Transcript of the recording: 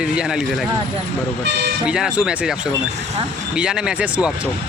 એના લીધે લાગી? હા, ધ્યાનમાં. બરોબર છે. બીજાને શું મેસેજ આપશો તમે? હા. બીજાને મેસેજ શું આપશો?